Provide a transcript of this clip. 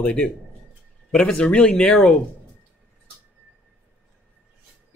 They do? But if it's a really narrow